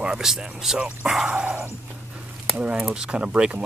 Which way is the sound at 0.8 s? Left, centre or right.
Centre.